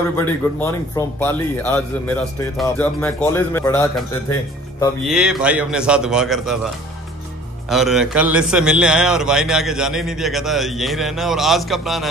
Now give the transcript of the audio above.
Everybody, good morning from Pali. आज मेरा stay था। जब मैं कॉलेज में पढ़ा करते थे तब ये भाई अपने साथ हुआ करता था, और कल इससे मिलने आया और भाई ने आगे जाने ही नहीं दिया, कहता यहीं रहना। और आज का प्लान है।